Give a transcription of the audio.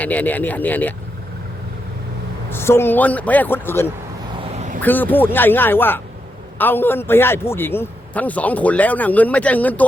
ส่งเงินไปให้คนอื่น คือพูดง่ายๆว่า เอาเงินไปให้ผู้หญิงทั้งสองคนแล้วนะเงินไม่ใช่เงินตัว